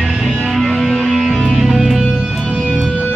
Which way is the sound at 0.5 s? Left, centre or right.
Centre.